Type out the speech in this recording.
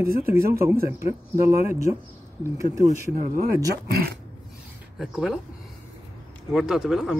27 vi saluta come sempre dalla Reggia, l'incantevole scenario della Reggia. Eccovela, guardatevela.